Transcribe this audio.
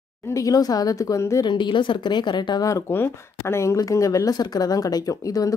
2 kilo சாதத்துக்கு வந்து 2 kilo சர்க்கரையே கரெக்டாக தான் இருக்கும். ஆனால் எங்களுக்கு இங்கே வெள்ளை சர்க்கரை தான் கிடைக்கும். இது வந்து.